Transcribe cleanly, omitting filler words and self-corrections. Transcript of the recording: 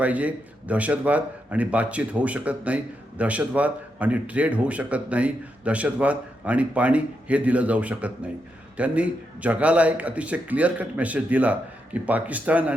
पाहिजे. दहशतवाद आणि बातचीत होऊ शकत नाही, दहशतवाद आणि ट्रेड होऊ शकत नाही, दहशतवाद आणि पाणी हे दिलं जाऊ शकत नाही. त्यांनी जगाला एक अतिशय clear cut message दिला की पाकिस्तान.